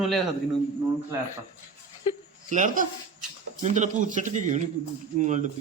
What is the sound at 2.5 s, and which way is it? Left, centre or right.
Speech, right.